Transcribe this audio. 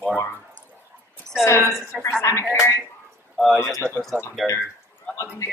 Tomorrow. So this is your first time in Cary? Yes, my first time in Cary. Welcome to